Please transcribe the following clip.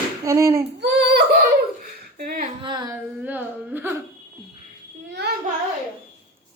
এনে এনে। ভালো।